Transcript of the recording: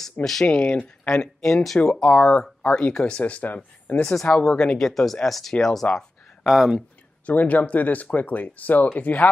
machine and into our ecosystem. And this is how we're going to get those STLs off. So we're going to jump through this quickly. So if you have